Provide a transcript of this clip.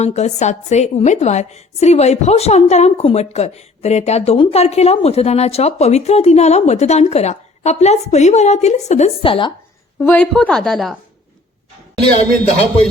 क्रमांक 7चे उमेदवार श्री वैभव शांताराम खुमटकर. तर येत्या 2 तारखेला मतदानाच्या पवित्र दिनाला मतदान करा आपल्याच परिवारातील सदस्याला, वैभव दादाला. आम्ही 10 पैसे.